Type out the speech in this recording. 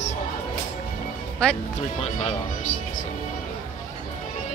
What? 3.5 hours. So.